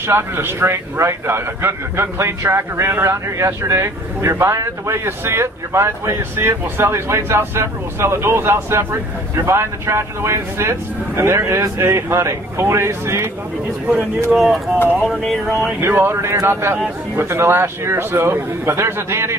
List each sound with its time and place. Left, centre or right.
0.0 s a man's voice: right
14.3 s speech: centre
15.8 s a man's voice: right